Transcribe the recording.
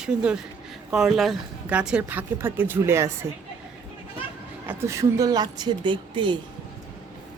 সুন্দর করলা গাছের ফাঁকে ফাঁকে ঝুলে আছে, এত সুন্দর লাগছে দেখতে।